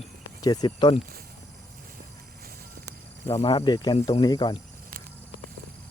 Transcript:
70 ต้น เรามาอัปเดตกันตรงนี้ก่อน